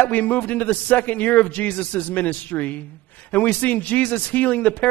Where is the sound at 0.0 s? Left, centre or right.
Left.